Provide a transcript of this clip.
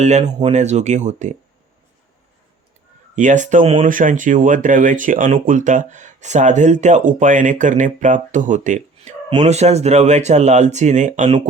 कल्याण होण्याजोगे होते. यास्तव मनुष्यांची व द्रव्याची अनुकूलता साधेल त्या उपायाने करणे प्राप्त होते. मनुष्यांस द्रव्याच्या लालचीने अनुकूल.